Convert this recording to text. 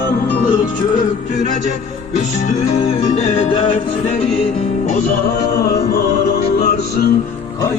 Karanlık çöktürecek üstüne dertleri, o zaman anlarsın.